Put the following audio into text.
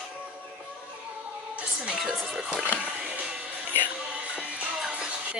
Just to make sure this is recording. Yeah. Okay.